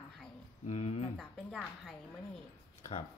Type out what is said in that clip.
ให้ นะจ๊ะ เป็นย่ามให้มื้อนี้ ครับ